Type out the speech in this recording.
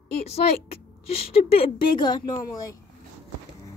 It's like just a bit bigger normally.